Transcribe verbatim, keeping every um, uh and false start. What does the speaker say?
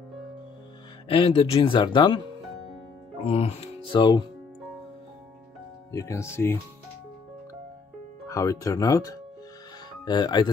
And the jeans are done. Mm, so you can see how it turned out. Uh, I